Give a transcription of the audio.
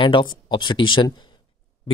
Hand of obstetrician.